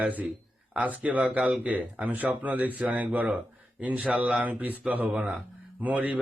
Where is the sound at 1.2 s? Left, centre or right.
Right.